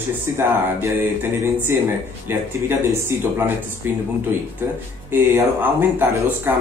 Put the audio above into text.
Necessità di tenere insieme le attività del sito planetspin.it e aumentare lo scambio.